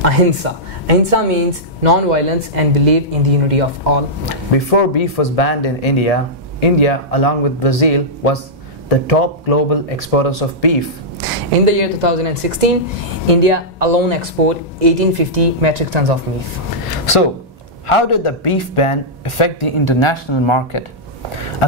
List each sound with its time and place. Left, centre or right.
0.0 s speech: right
4.5 s speech: left
11.2 s speech: right
17.8 s speech: left